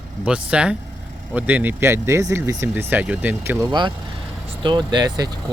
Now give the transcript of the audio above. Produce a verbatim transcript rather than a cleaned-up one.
Bose один і п'ять дизель, вісімдесят один кіловат, сто десять.